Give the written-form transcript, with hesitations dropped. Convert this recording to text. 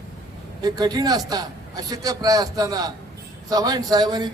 हे कठीण असता, अशक्यप्राय असताना चव्हाण साहेबांनी.